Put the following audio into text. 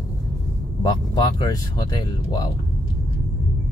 Backpackers Hotel. Wow.